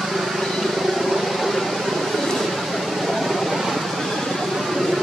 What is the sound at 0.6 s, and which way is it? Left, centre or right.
Vehicle, centre.